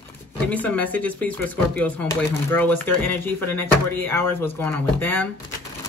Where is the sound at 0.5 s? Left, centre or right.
Centre.